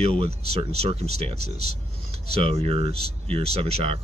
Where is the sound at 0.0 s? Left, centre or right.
Right.